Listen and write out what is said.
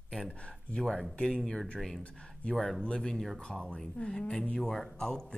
And you are getting your dreams, you are living your calling, and you are out